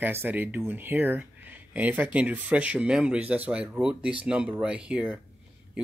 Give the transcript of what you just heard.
I started doing here. And if I can refresh your memories, that's why I wrote this number right here. It